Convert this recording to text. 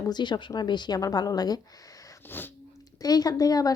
বুঝি সবসময় বেশি আমার ভালো লাগে। তো এইখান থেকে আবার।